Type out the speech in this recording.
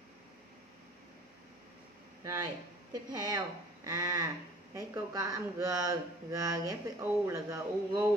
Rồi, tiếp theo, thấy cô có âm G, G ghép với U là G U gu.